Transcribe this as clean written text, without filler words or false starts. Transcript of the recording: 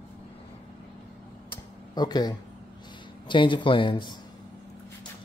Okay, change of plans.